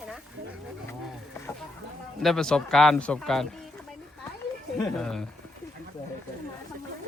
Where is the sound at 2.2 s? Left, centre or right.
Centre.